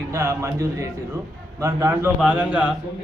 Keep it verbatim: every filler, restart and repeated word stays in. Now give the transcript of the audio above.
కింద మంజూరు చేసిర్రు. మరి దాంట్లో భాగంగా.